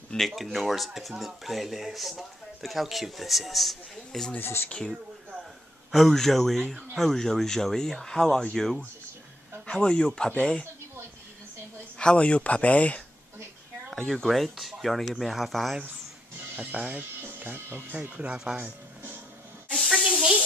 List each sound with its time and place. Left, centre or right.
0.1 s speech: centre
3.9 s a sound: centre
4.4 s speech: left
5.9 s speech: centre
9.7 s speech: centre
12.0 s speech: left
14.1 s speech: centre
16.8 s speech: right
17.4 s speech: right
18.1 s speech: right
19.7 s spray: centre